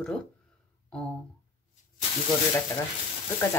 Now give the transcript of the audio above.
이거를 갖다가 끝까지.